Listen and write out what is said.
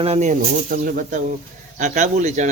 ચણાની અને હું તમને બતાવું આ કાબુલી ચણા.